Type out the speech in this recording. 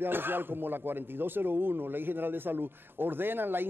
Social como la 4201, Ley General de Salud, ordenan la